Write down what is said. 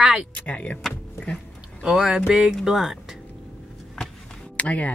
Got you. Okay. Or a big blunt. I got